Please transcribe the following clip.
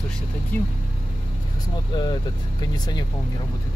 161. Техосмотр, этот кондиционер, по-моему, не работает.